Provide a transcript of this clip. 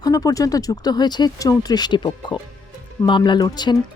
এখনও পর্যন্ত যুক্ত হয়েছে 34টি পক্ষ। মামলা লড়ছেন।